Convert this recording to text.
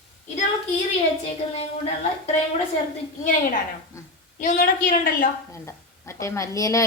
ഇത് നമ്മൾ കീറി വെച്ചേക്കുന്നതും കൂടെ ഉള്ള ഇത്രയും കൂടെ ചേർത്ത് ഇങ്ങനെ ഇടാനോ? ഇനി ഒന്നുകൂടെ കീറുണ്ടല്ലോ. വേണ്ട, മറ്റേ മല്ലിയില.